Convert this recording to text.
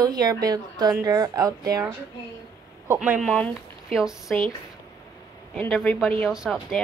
Hear a bit of thunder out there. Hope my mom feels safe and everybody else out there.